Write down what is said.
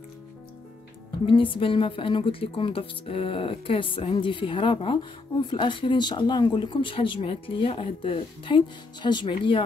بالنسبة للماء فأنا قلت لكم ضفت كاس عندي فيه رابعه، وفي الأخير ان شاء الله نقول لكم شحال جمعت ليا هاد الطحين، شحال جمع ليا.